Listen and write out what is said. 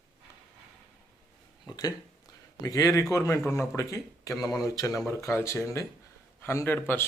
Okay, మీకు ఏ requirement ఉన్నప్పటికీ కింద మనం ఇచ్చే నెంబర్కి కాల్ చేయండి. 100%.